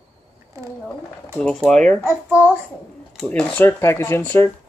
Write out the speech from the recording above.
Little flyer. A falsing. Little insert, package insert.